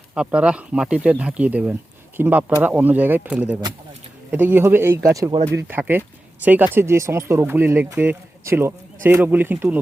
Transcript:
আপনারা মাটিতে ঢাকিয়ে দেবেন কিংবা আপনারা অন্য জায়গায় ফেলে দেবেন। এতে কী হবে, এই গাছের গোড়া যদি থাকে সেই গাছে যে সমস্ত রোগগুলি লেগে ছিল সেই রোগগুলি কিন্তু।